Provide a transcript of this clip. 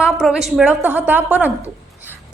પ્રવેશ મેળવતા હતા, પરંતુ